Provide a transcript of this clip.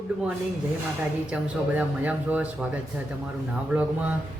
Good morning, જય માતાજી. ચમસો બધા મજામાં છો? સ્વાગત છે તમારું નવા બ્લોગમાં.